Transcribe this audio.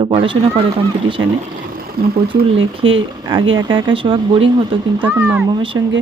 পড়াশোনা করে কম্পিটিশানে, প্রচুর লেখে। আগে একা একা সোহাগ বোরিং হতো, কিন্তু এখন মাম্মামের সঙ্গে।